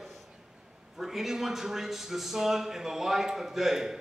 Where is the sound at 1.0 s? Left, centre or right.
Centre.